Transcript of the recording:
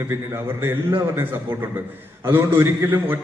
പിന്നിൽ അവരുടെ എല്ലാവരുടെയും സപ്പോർട്ടുണ്ട്. അതുകൊണ്ട് ഒരിക്കലും.